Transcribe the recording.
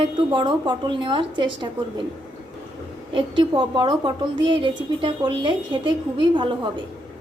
একটু বড় পটল নেওয়ার চেষ্টা করবেন। একটি বড় পটল দিয়ে এই রেসিপিটা করলে খেতে খুবই ভালো হবে।